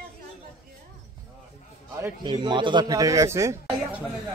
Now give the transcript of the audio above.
এই মাথাটা ফেটে গেছে।